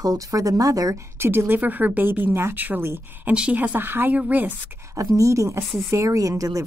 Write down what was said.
For the mother to deliver her baby naturally, and she has a higher risk of needing a cesarean delivery.